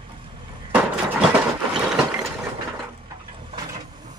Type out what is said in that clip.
(no speech)